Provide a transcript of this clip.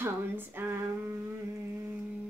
Tones.